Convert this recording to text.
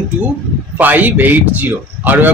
2580। আরও।